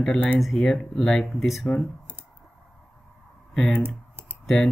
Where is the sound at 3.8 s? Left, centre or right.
Right.